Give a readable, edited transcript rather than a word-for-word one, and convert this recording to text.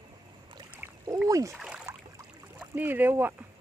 อุ้ย นี่เร็วอะ